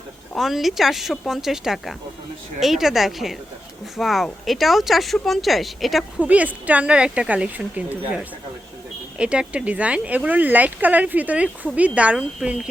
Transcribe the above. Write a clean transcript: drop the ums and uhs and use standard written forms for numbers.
Only 450 টাকা। এইটা দেখেন, ওয়াও, এটাও 450। এটা খুবই স্ট্যান্ডার্ড একটা কালেকশন কিন্তু ভিউয়ার্স। এটা একটা ডিজাইন, এগুলো লাইট কালার ভিতরে খুবই দারুণ প্রিন্ট।